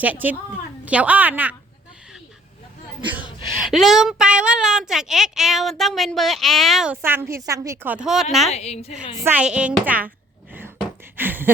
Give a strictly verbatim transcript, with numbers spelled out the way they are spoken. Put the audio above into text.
แชะชิดเขียวอ่อนน่ะ ลืมไปว่าลองจาก เอ็กซ์ แอล มันต้องเป็นเบอร์ L สั่งผิดสั่งผิดขอโทษนะ ใส่เองใช่ไหม ใส่เองจ้ะ